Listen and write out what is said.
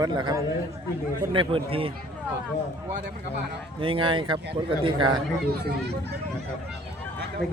บิดแหละครับ คนในพื้นที่ ง่ายๆครับกฎกติกา ให้ดูฟรีนะครับ